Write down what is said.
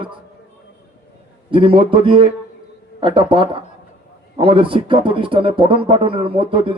যিনি মধ্য দিয়ে একটা পাঠ আমাদের শিক্ষা প্রতিষ্ঠানে পঠন পাঠনের মধ্য দিয়ে।